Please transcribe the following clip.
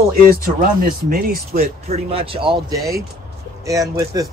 Is to run this mini split pretty much all day, and with the